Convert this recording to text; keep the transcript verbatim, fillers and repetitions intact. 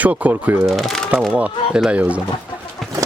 Çok korkuyor ya. Tamam al. Elay o zaman.